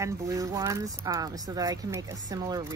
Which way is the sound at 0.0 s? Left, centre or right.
Centre.